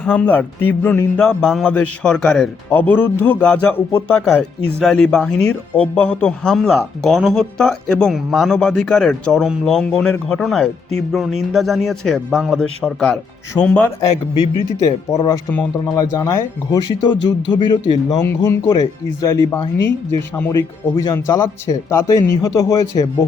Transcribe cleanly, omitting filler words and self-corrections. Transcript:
হামলার তীব্র নিন্দা বাংলাদেশ সরকারের। অবরুদ্ধ গাজা উপত্যকায় ইসরায়েলি বাহিনীর অব্যাহত হামলা, গণহত্যা এবং মানবাধিকারের চরম লঙ্ঘনের ঘটনায় তীব্র নিন্দা জানিয়েছে বাংলাদেশ সরকার। সোমবার এক বিবৃতিতে পররাষ্ট্র মন্ত্রণালয় জানায়, ঘোষিত যুদ্ধবিরতি লঙ্ঘন করে ইসরায়েলি বাহিনী যে সামরিক অভিযান চালাচ্ছে তাতে নিহত হয়েছে বহু।